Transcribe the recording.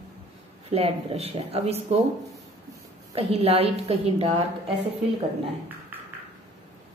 Flat brush है। अब इसको कहीं लाइट कहीं डार्क ऐसे फिल करना है।